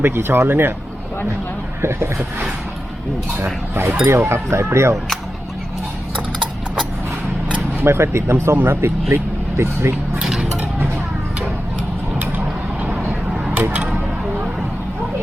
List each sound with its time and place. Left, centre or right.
0.0 s speech: right
1.8 s speech: right
3.3 s speech: right
7.8 s speech: right
13.1 s a sound: centre
13.6 s a sound: right